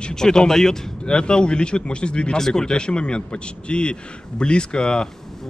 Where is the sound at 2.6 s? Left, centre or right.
Left.